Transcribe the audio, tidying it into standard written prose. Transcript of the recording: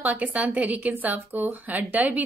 पाकिस्तान तहरीक इंसाफ को डर भी।